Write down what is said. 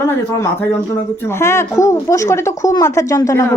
না যে তোমার মাথায় যন্ত্রণা করছে? হ্যাঁ, খুব উপোস করে তো খুব মাথার যন্ত্রণা।